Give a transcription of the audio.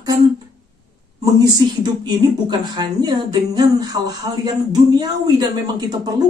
Akan mengisi hidup ini bukan hanya dengan hal-hal yang duniawi dan memang kita perlu.